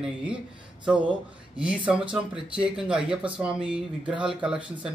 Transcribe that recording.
So ఈ సంవత్సరం ప్రత్యేకంగా అయ్యప్ప స్వామి విగ్రహాల కలెక్షన్స్.